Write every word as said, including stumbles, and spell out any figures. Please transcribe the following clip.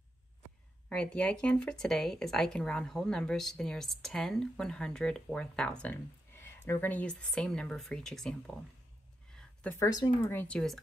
All right, the I can for today is I can round whole numbers to the nearest ten, one hundred, or a thousand. And we're gonna use the same number for each example. The first thing we're gonna do is